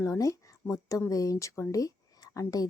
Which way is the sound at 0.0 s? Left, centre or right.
Left.